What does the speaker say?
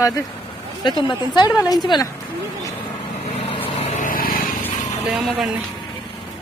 ಅದು ತುಂಬ ಸೈಡ್ ಬಲ್ಲ, ಇಂಚು ಬಲ್ಲ. ಅದೇ ಅಮ್ಮ.